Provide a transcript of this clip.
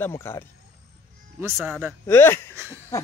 Mukaali? Musaadha.